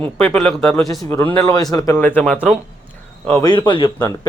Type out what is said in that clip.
30 పిల్లలకు ధరలు వచ్చేసి 2 నెలల వయసు గల పిల్లలు అయితే మాత్రం 1000 రూపాయలు చెప్తున్నాను.